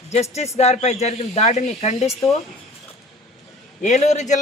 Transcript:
Justice గారిపై జరిగిన దాడిని ఖండిస్తూ ఏలూరు జిల్లా.